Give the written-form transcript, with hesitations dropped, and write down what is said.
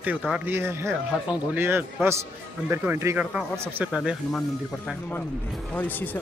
उतार लिए हैं, हाथ पाँव धो लिए है, बस अंदर को एंट्री करता हूँ। और सबसे पहले हनुमान मंदिर पड़ता है, हनुमान मंदिर, और इसी से।